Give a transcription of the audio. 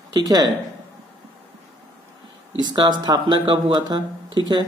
ठीक है, इसका स्थापना कब हुआ था, ठीक है।